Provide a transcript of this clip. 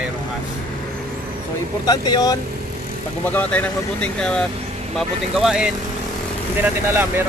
Roxas. So importante yon. Pag gumagawa tayo ng mabuting gawain, hindi natin alam, meron